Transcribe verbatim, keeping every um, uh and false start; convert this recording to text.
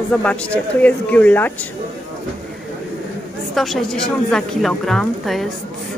Zobaczcie, tu jest güllaç. sto sześćdziesiąt za kilogram, to jest.